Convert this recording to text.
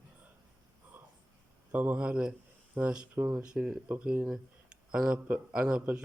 Помагати нашій Збройним силам України, а на.